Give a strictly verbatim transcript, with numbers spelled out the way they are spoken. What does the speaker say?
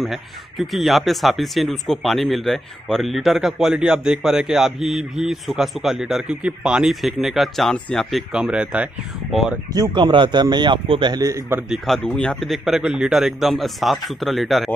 है, क्योंकि यहाँ पे सफिशिएंट उसको पानी मिल रहा है। और लीटर का क्वालिटी आप देख पा रहे हैं कि अभी भी सूखा सूखा लीटर, क्योंकि पानी फेंकने का चांस यहाँ पे कम रहता है। और क्यों कम रहता है मैं आपको पहले एक बार दिखा दूँ। यहाँ पे देख पा रहे हैं कि लीटर एकदम साफ सुथरा लीटर है।